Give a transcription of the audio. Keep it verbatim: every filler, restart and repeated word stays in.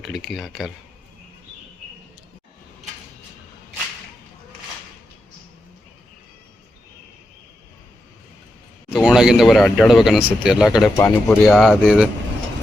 ಕಿಟಕಿಗೆ ಹಾಕಾರ. ತಗೊಂಡಾಗಿಂದ ಬರೀ ಅಡ್ಡಾಡ್ಬೇಕು ಅನಿಸ್ತೈತಿ ಎಲ್ಲ ಕಡೆ. ಪಾನಿಪುರಿ ಅದು ಇದು.